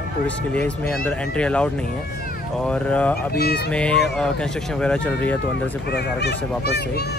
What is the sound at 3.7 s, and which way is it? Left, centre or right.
Speech, centre.